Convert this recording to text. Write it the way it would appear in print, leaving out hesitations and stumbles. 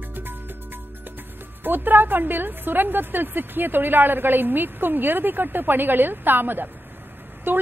உத்தராகண்டில் சுரங்கத்தில் சிக்கிய தொழிலாளர்களை மீட்கும் இறுதிக்கட்ட பணிகளில் தாமதம்.